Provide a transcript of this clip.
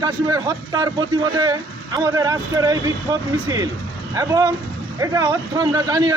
কাসিমের হত্যার প্রতিবাদে আমাদের আজকের এই বিক্ষোভ মিছিল এবং এটা অর্থ আমরা জানিয়ে।